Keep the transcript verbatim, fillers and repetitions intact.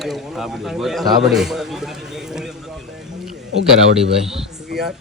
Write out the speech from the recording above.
થાબડી. શું કે રાવડી ભાઈ?